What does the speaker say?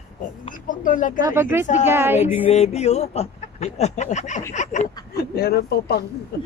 Pagtulaga. Have a great day, guys. Ready, ready, oh. Meron pa pang.